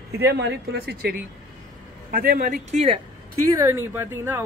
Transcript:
இதே மாதிரி துளசி செடி, அதே மாதிரி கீரை. கீரை நீங்கள் பார்த்தீங்கன்னா.